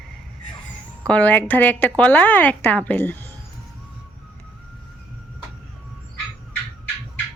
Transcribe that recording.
করো, এক ধারে একটা কলা আর একটা আপেল।